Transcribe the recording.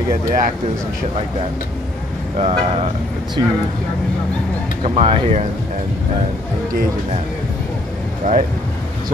Get the actors and shit like that to come out here and engage in that, right?